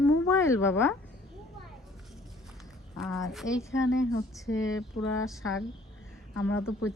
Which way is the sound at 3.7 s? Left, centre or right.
Left.